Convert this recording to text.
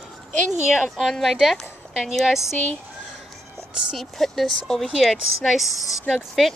In here, I'm on my deck, and you guys see, let's see, put this over here. It's nice, snug fit.